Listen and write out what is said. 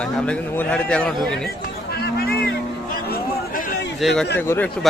আমরা কিন্তু মূল হাড়িতে এখনো ঢুকিনি, যে কয়েকটা গরু একটু।